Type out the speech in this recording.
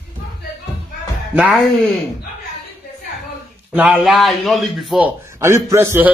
Na him. Na lie, you no lick before. I mean press your head.